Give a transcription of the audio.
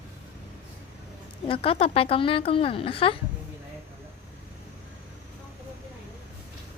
แล้วก็ต่อไปกล้องหน้ากล้องหลังนะคะ